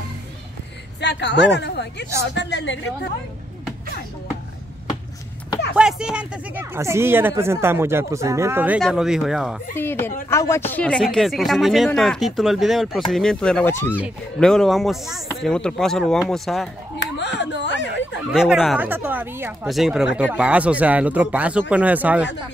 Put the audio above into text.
Se acabaron los banquitos, ahorita el negrito. Pues sí, gente, sí que aquí Así ya les presentamos ya el procedimiento de, ya lo dijo, ya va. Sí, del aguachile. Así que el procedimiento, el título del video, el procedimiento del aguachile. Luego lo vamos, en otro paso lo vamos a devorar. Falta todavía. Pues sí, pero en otro paso, o sea, el otro paso pues no se sabe.